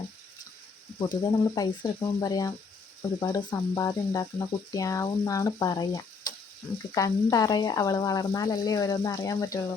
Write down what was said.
പൊതുവേ നമ്മൾ പൈസ എടുക്കുമ്പം പറയാം ഒരുപാട് സമ്പാദ്യം ഉണ്ടാക്കുന്ന കുട്ടിയാവും എന്നാണ് പറയുക. നമുക്ക് കണ്ടറിയാം, അവൾ വളർന്നാലല്ലേ ഓരോന്ന് അറിയാൻ പറ്റുള്ളൂ.